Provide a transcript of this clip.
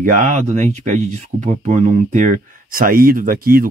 Ligado, né? A gente pede desculpa por não ter saído daqui do